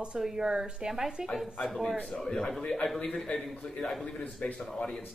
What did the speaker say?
Also your standby tickets? I believe so. Yeah. I believe it is based on audience.